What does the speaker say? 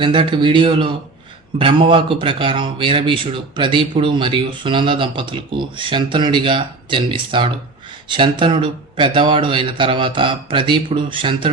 క్రిందటి వీడియోలో బ్రహ్మవాక్కు ప్రకారం వీరభీషుడు ప్రదీపుడు మరియు సునంద దంపతులకు శంతనుడిగా జన్మిస్తాడు. శంతనుడు పెద్దవాడు అయిన తర్వాత ప్రదీపుడు శంతనుడి.